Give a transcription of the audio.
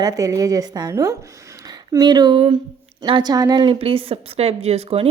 తెలియజేస్తాను. మీరు నా ఛానల్ని ప్లీజ్ సబ్స్క్రైబ్ చేసుకొని.